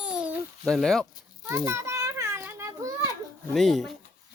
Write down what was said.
ได้แล้ว นี่ เราได้อาหารแล้วนะเพื่อน นี่